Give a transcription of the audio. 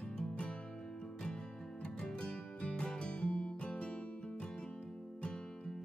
(no speech)